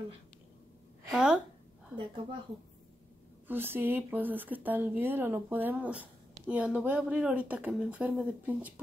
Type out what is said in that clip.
¿Ah? De acá abajo. Pues sí, pues es que está el vidrio, no podemos. Ya no voy a abrir ahorita que me enferme de pinche.